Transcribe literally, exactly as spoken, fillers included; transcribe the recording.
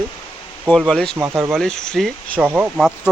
কোল বালিশ, মাথার বালিশ ফ্রি সহ মাত্র।